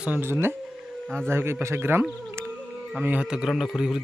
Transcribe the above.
জন্যে। আর যাই হোক, এই পাশে গ্রাম, আমি হয়তো গ্রামটা ঘুরে ঘুরে।